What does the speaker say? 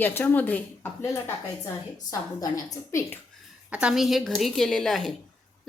याच्यामध्ये आपल्याला टाकायचं आहे साबुदाण्याचं पीठ. आता मी हे घरी केलेलं आहे.